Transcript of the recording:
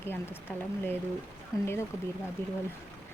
అంత స్థలం లేదు. ఉండేది ఒక బీరువా. బీరువాలో.